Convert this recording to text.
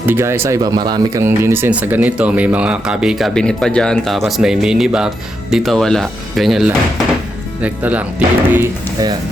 Di gaya sa iba, marami kang linisin sa ganito. May mga cabinet pa dyan, tapos may mini bar. Dito wala, ganyan lang. Rekta lang, TV, ayan.